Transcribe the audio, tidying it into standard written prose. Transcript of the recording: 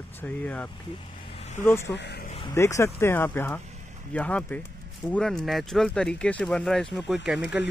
सही है आपकी। तो दोस्तों देख सकते हैं आप यहाँ पे पूरा नेचुरल तरीके से बन रहा है, इसमें कोई केमिकल।